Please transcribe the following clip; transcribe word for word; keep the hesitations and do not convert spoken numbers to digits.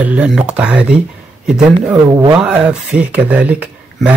النقطة هذه. إذن وفيه كذلك ما.